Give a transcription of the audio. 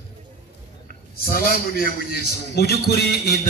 Salamu ni ya Mwenyezi Mungu. Mu by'ukuri.